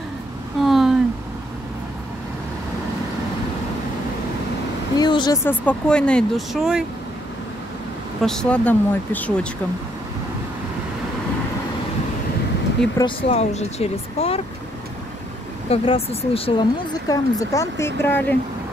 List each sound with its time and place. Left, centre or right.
0.7 s a sound: centre
4.9 s speech: centre
8.2 s speech: centre
12.9 s speech: left
15.7 s speech: left